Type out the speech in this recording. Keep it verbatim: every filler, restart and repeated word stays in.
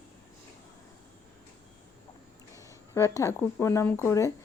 এবার ঠাকুর প্রণাম করে।